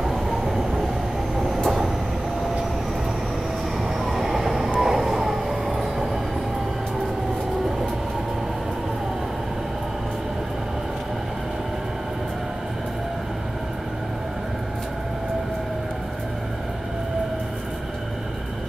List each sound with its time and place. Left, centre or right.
0.0 s train: centre
4.0 s train: centre